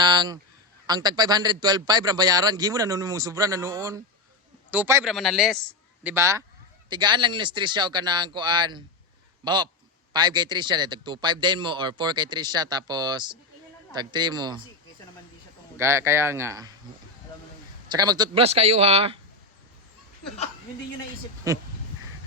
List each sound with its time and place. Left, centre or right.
0.0 s honk: centre
0.9 s a man's voice: centre
15.8 s a man's voice: centre
17.8 s a man's voice: centre